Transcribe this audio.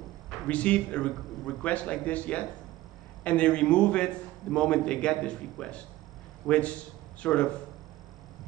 received a request like this yet, and they remove it the moment they get this request, which sort of